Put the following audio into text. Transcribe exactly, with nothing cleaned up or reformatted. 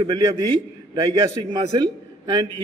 Belly of the digastric muscle and.